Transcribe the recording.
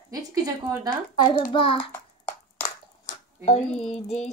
Ne çıkacak oradan? Araba. Ay.